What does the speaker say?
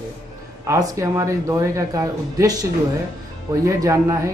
आज के हमारे इस दौरे का उद्देश्य जो है वो यह जानना है।